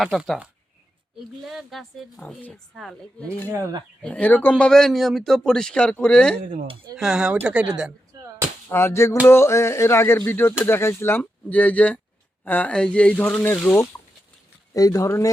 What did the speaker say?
কাটাটা এগুলা গাছের ছাল, এগুলা। এরকম ভাবে নিয়মিত পরিষ্কার করে, হ্যাঁ হ্যাঁ, ওইটা কেটে দেন। আর যেগুলো এর আগের ভিডিওতে দেখাইছিলাম যে এই যে এই ধরনের রোগ, এই ধরনের।